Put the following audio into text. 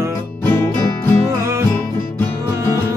丘の。